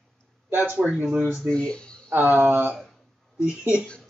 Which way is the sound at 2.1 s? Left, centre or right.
Right.